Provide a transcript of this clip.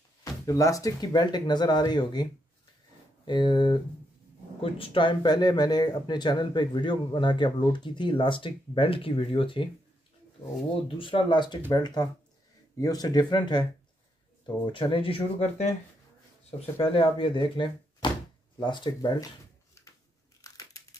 जो इलास्टिक की बेल्ट एक नज़र आ रही होगी, कुछ टाइम पहले मैंने अपने चैनल पे एक वीडियो बना के अपलोड की थी, इलास्टिक बेल्ट की वीडियो थी, तो वो दूसरा इलास्टिक बेल्ट था, ये उससे डिफरेंट है। तो चलें जी शुरू करते हैं। सबसे पहले आप ये देख लें इलास्टिक बेल्ट।